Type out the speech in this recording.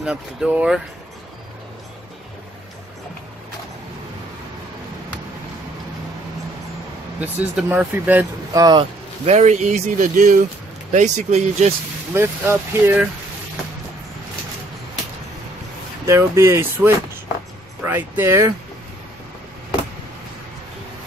Up the door. This is the Murphy bed. Very easy to do. Basically, you just lift up here. There will be a switch right there.